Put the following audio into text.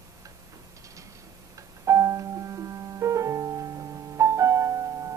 (no speech)